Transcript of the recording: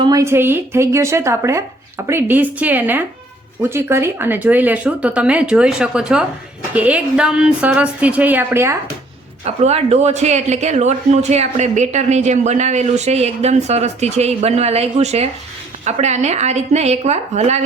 સમય છે એ થઈ ગયો છે, તો આપણે આપણી ડીશ છે એને ઊંચી કરી અને જોઈ લેશું. તો તમે જોઈ શકો છો કે એકદમ સરસથી છે એ આપણું આ ડો છે, એટલે કે લોટનું છે, આપણે બેટરની જેમ બનાવેલું છે, એ એકદમ સરસથી છે એ બનવા લાગ્યું છે. આપણે આને આ રીતના એકવાર હલાવી.